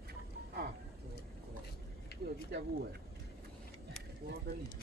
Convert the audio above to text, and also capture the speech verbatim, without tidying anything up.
啊，这比较不稳。我跟你。